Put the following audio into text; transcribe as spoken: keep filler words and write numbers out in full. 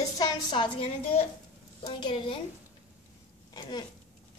This time Saad's gonna do it. Let me get it in. And then.